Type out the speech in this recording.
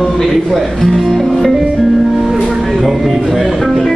B flat. Don't be flat.